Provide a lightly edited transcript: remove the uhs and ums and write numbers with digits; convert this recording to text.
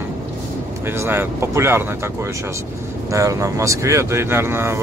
Я не знаю, популярный такой сейчас, наверное, в Москве, да и, наверное,